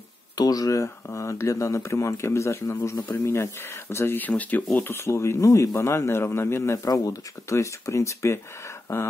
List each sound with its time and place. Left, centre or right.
0.4 s speech: left
0.8 s a man's voice: left
4.2 s a man's voice: left
5.0 s a man's voice: left
6.9 s a man's voice: left